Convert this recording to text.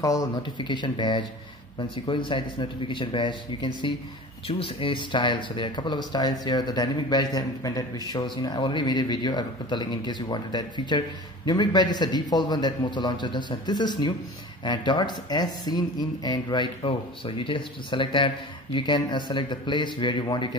Called notification badge. Once you go inside this notification badge, you can see choose a style. So there are a couple of styles here. The dynamic badge they have implemented, which shows, I already made a video, I will put the link in case you wanted that feature. Numeric badge is a default one that Moto Launcher does. So this is new. And dots as seen in Android O. So you just select that. You can select the place where you want. You can